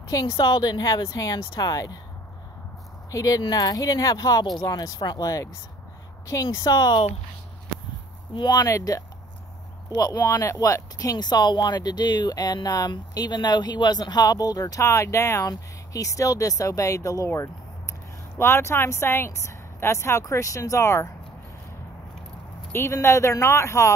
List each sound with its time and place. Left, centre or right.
0.1 s speech: left
3.1 s speech: left
8.5 s speech: left
10.3 s speech: left
12.9 s speech: left
14.8 s speech: left
22.7 s speech: left